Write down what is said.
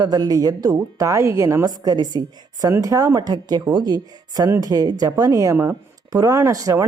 ದಲ್ಲಿ ಎದ್ದು ತಾಯಿಗೆ ನಮಸ್ಕರಿಸಿ ಸಂಧ್ಯಾಮಠಕ್ಕೆ ಹೋಗಿ ಸಂಧ್ಯೆ, ಜಪನಿಯಮ, ಪುರಾಣ ಶ್ರವಣ.